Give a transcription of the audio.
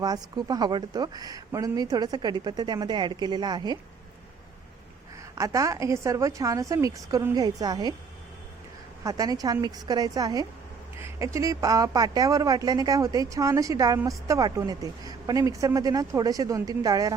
वास खूप आवडतो, म्हणून मी थोडंसं कढीपत्ता त्यामध्ये ॲड केलेला आहे. आता हे सर्व छान असं मिक्स करून घ्यायचं आहे. हाताने छान मिक्स करायचं आहे. ॲक्च्युली पाट्यावर वाटल्याने काय होते, छान अशी डाळ मस्त वाटून येते. पण हे मिक्सरमध्ये ना थोडेसे 2-3 डाळ्या.